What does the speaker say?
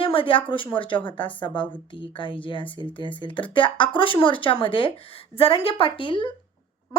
मध्ये आक्रोश मोर्चा होता, सभा होती, काही जे असेल ते असेल. तर त्या आक्रोश मोर्चामध्ये जरांगे पाटील.